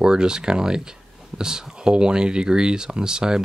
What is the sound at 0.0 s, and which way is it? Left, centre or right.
Speech, centre.